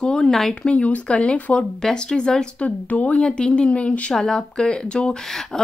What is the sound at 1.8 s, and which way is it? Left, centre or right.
Speech, centre.